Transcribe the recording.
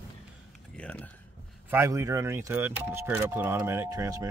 Again, 5-liter underneath the hood. It's paired up with an automatic transmission.